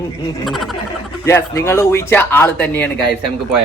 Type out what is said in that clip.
Yes, നിങ്ങൾ ഊഹിച്ച ആള് തന്നെയാണ് ഗൈസ്. നമുക്ക് പോയാ.